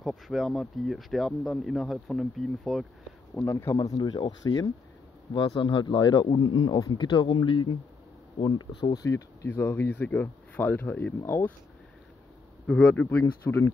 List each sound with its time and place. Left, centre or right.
0.0 s speech: centre
3.4 s speech: left
4.0 s speech: left
5.3 s speech: left
6.9 s speech: left
9.0 s speech: left
9.5 s speech: left
12.6 s speech: centre
13.2 s speech: left